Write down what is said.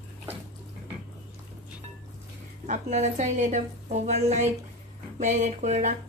আপনারা চাইলে এটা ওভারনাইট ম্যারিনেট করে রাখতে।